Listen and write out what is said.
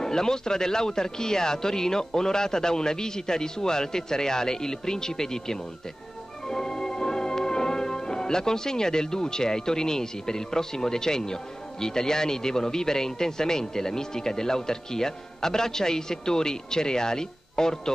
La mostra dell'autarchia a Torino, onorata da una visita di Sua Altezza Reale il Principe di Piemonte. La consegna del Duce ai torinesi per il prossimo decennio, gli italiani devono vivere intensamente la mistica dell'autarchia, abbraccia i settori cereali, orto.